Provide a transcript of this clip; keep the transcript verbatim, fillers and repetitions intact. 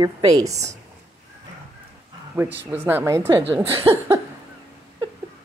Your face, which was not my intention.